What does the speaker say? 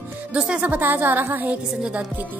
दोस्तों, ऐसा बताया जा रहा है कि संजय दत्त की